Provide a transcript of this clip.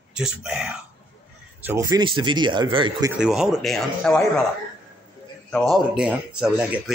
Just wow. So we'll finish the video very quickly. We'll hold it down. How are you, brother? So we'll hold it down so we don't get people.